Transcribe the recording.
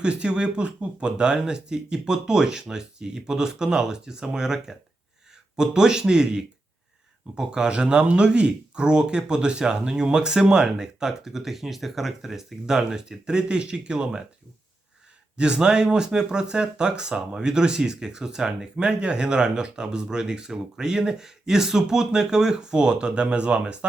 Випуску, по дальності і по точності, і по досконалості самої ракети. Поточний рік покаже нам нові кроки по досягненню максимальних тактико-технічних характеристик дальності 3000 км. Дізнаємось ми про це так само від російських соціальних медіа, Генерального штабу Збройних сил України із супутникових фото, де ми з вами.